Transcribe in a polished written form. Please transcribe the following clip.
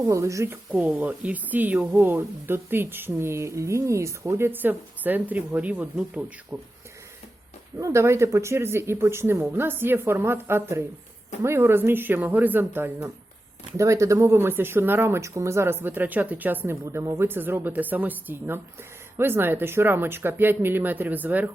Лежить коло, і всі його дотичні лінії сходяться в центрі вгорі в одну точку. Ну, давайте по черзі і почнемо. У нас є формат А3. Ми його розміщуємо горизонтально. Давайте домовимося, що на рамочку ми зараз витрачати час не будемо. Ви це зробите самостійно. Ви знаєте, що рамочка 5 мм зверху.